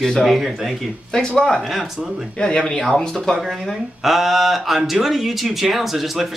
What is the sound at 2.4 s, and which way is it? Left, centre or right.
Speech, left.